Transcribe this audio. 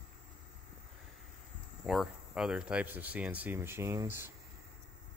Or other types of CNC machines.